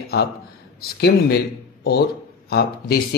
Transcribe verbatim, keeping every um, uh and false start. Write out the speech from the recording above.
आप skimmed milk और आप देसी।